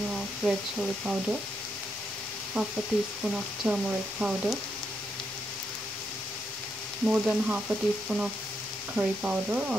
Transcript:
Of red chili powder, half a teaspoon of turmeric powder, more than half a teaspoon of curry powder.